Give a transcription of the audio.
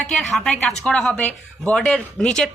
হাতায় কাজ করা হবে, বর্ডের নিচের।